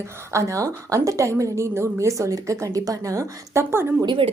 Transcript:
ஆனால் அந்த டைமில் நீ இந்த உண்மையை சொல்லியிருக்க, கண்டிப்பாக நான் தப்பான முடிவெடுத்து.